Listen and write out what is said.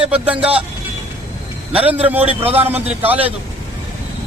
న్యాయబద్ధంగా నరేంద్ర మోడీ ప్రధానమంత్రి కాలేదు.